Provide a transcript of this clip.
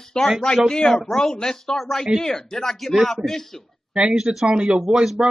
Start right there, bro. Let's start right there. Did I get my official? Change the tone of your voice, bro.